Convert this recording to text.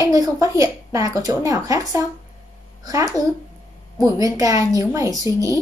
Ngươi không phát hiện ta có chỗ nào khác sao? Khác ư? Bùi Nguyên Ca nhíu mày suy nghĩ.